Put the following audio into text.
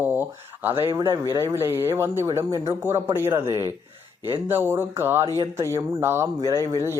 அதைவிட விரைவிலேயே வந்துவிடும் என்று கூறப்படுகிறது. எந்த ஒரு காரியத்தையும் நாம் விரைவில்.